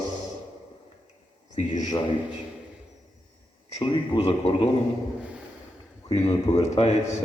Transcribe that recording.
Виїжджають. Чоловік був за кордоном, в Україну не повертається.